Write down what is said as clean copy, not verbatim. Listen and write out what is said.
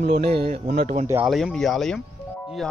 లోనే ఉన్నటువంటి ఆలయం ఈ ఆలయం. ఈ